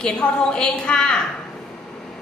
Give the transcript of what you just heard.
เขียนทอทงเองค่ะ